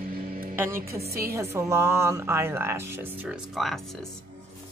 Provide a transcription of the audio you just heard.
And you can see his long eyelashes through his glasses.